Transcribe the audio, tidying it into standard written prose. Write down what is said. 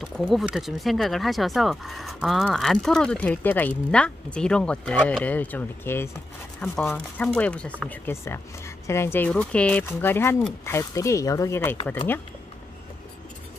또 그거부터 좀 생각을 하셔서 아, 안 털어도 될 때가 있나? 이제 이런 것들을 좀 이렇게 한번 참고해 보셨으면 좋겠어요. 제가 이제 이렇게 분갈이 한 다육들이 여러 개가 있거든요.